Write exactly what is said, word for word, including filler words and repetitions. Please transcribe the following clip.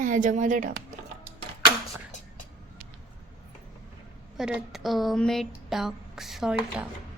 ह्याच्यामध्ये टाक. परत अ, मीठ टाक, सॉल्ट टाक.